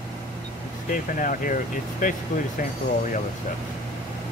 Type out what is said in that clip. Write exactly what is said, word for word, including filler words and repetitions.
Escaping out here, it's basically the same for all the other steps.